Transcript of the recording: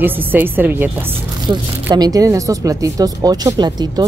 16 servilletas. También tienen estos platitos, 8 platitos.